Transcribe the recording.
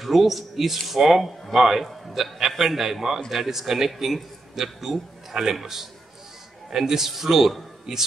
Roof is formed by the ependyma that is connecting the two thalamus, and this floor is